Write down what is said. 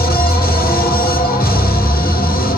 (no speech)